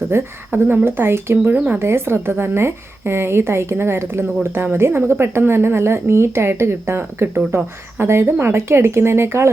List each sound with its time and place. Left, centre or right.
0.1 s a woman's voice: right
1.5 s speech: right
1.8 s a woman's voice: right